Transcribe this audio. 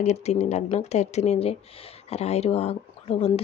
ಇರ್ತೀನಿ, ನಗ್ನಗ್ತಾ ಇರ್ತೀನಿ ಅಂದರೆ ರಾಯರು ಕೊಡೋ ಒಂದು.